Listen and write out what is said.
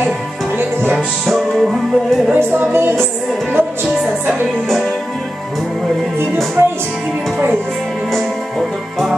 Hallelujah. So We're so amazed. Lord Jesus, hallelujah. We give you praise, we give you praise. For the